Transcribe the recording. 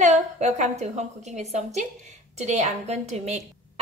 Hello, welcome to Home Cooking with Somjit. Today I'm going to make